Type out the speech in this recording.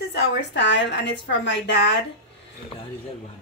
This is our style and it's from my dad.